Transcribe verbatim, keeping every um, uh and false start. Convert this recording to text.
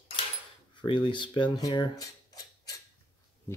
Freely spin here. You